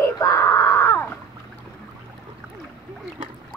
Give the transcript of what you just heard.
Viva!